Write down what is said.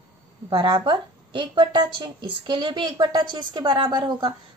बराबर 1/6, इसके लिए भी 1/6 इसके बराबर होगा।